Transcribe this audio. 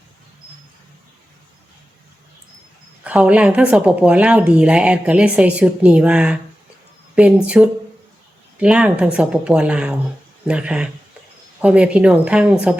เข้าล่างทั้ง สปป.ลาวดีหลาย แอดก็เลยใส่ชุดนี้ว่าเป็นชุดล่างทาง สปป.ลาวนะคะ พ่อแม่พี่น้องทาง สป.